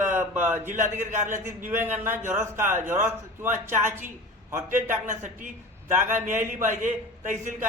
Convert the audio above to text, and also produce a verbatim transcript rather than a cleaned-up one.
ब- जिल्हाधिकारी कार्यालयातील दिव्यांगांना झेरॉक्स का झेरॉक्स किंवा चहाची हॉटेल टाकण्यासाठी जागा मिळाली पाहिजे. तहसील.